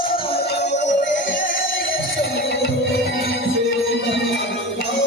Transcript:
নয়নে এসো।